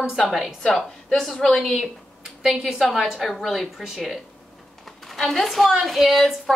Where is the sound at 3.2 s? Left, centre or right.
Centre.